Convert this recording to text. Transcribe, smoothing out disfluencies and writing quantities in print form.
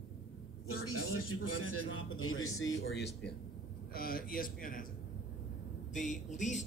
Was LSU Clemson, 36% drop in the ABC or ESPN? ESPN has it. The least